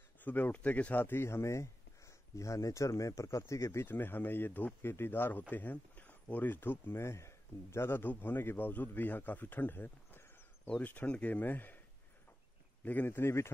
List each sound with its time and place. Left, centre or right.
0.2 s speech: left
3.8 s speech: left
12.8 s speech: left